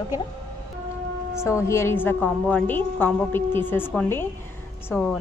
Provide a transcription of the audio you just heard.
ఓకేనా? So here is the combo అండి. Combo pick తీసేసుకోండి. సో.